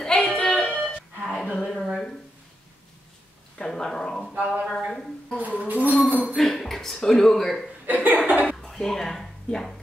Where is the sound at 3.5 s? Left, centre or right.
Centre.